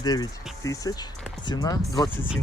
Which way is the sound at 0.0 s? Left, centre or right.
Centre.